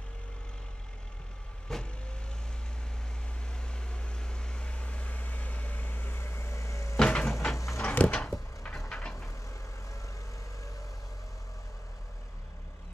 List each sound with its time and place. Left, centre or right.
1.7 s vehicle: centre
3.4 s vehicle: centre; by 7.0 s left
7.0 s cupboard open or close: centre
7.5 s a sound: left
7.9 s a sound: centre
8.7 s vehicle: centre